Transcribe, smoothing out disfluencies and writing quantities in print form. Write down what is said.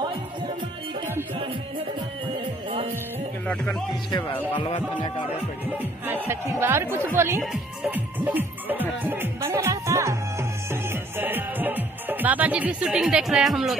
लटकन पीछे बा, बालवा तने आगे पड़े। अच्छा ठीक बा। और कुछ बोली? बढ़िया लगता। बाबा जी भी शूटिंग देख रहे हैं हम लोग।